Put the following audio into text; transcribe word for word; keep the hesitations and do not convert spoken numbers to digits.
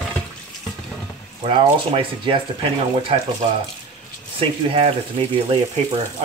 What I also might suggest, depending on what type of uh, sink you have, is to maybe lay a paper.